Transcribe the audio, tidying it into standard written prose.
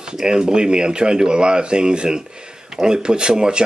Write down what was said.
And believe me, I'm trying to do a lot of things and only put so much